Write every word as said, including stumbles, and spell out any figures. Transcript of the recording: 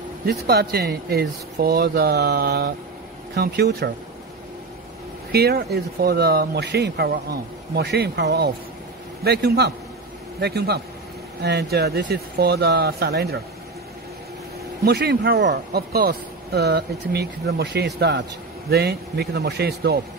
This button is for the computer. Here is for the machine power on, machine power off, vacuum pump, vacuum pump, and uh, this is for the cylinder. Machine power, of course, uh, it makes the machine start, then make the machine stop.